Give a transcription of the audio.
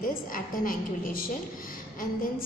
This at an angulation, and then